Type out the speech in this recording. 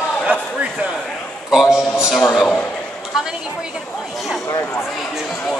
That's 3 times. Caution, Somerville. How many before you get a point? Yeah. Third one.